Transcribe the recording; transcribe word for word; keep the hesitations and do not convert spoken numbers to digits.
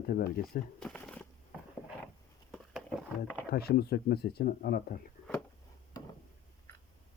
Belgesi. Ve taşımı sökmesi için anahtarlık.